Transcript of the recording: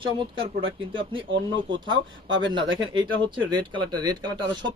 চমৎকার প্রোডাক্ট কিন্তু আপনি অন্য কোথাও পাবেন না। দেখেন এইটা হচ্ছে রেড কালারটা, রেড কালারটা আরো সব।